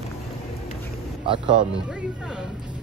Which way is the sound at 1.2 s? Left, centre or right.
Centre.